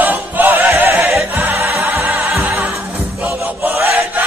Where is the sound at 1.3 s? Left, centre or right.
Right.